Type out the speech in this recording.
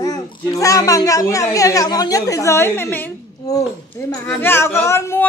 Sao bằng gạo kia, gạo ngon nhất thế giới mẹ mẹ. Ừ, thế mà ăn. Gạo con mua.